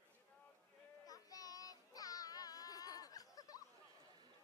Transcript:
Cafetta!